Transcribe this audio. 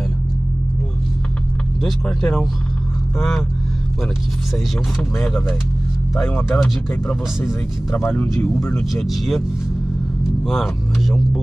Velho. Dois quarteirão. Ah, mano, aqui essa região fumega, velho. Tá aí uma bela dica aí pra vocês aí que trabalham de Uber no dia a dia. Mano, região